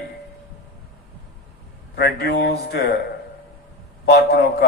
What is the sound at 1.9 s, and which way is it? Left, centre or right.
Speech, left.